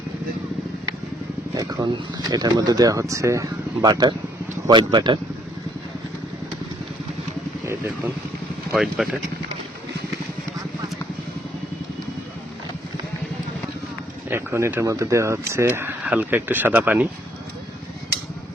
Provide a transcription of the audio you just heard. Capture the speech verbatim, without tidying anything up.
এখন এটার মধ্যে দেওয়া হচ্ছে butter, white butter. এই দেখুন হোয়াইট বাটার। এখন এটার মধ্যে দেওয়া হচ্ছে হালকা একটু সাদা পানি।